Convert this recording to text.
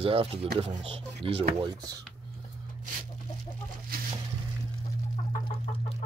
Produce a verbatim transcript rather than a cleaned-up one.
After the difference, these are whites.